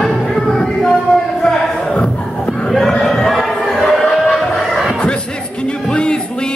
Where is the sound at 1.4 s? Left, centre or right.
Centre.